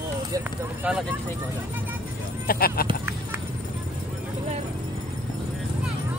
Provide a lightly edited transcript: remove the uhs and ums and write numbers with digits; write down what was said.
Oh, biar kita kalah jadi saya ikut.